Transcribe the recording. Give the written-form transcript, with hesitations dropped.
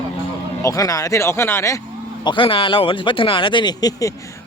ออกข้างหน้านะที่ออกข้างหน้าเนี่ยออกข้างหน้าเรามันพัฒนานะที่นี่